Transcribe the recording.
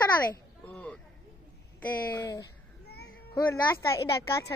چھوڑا وے۔ تے ہݨ ناشتہ ایݙا کر۔